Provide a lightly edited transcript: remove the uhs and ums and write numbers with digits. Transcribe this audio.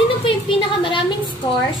Sino po yung pinakamaraming scars?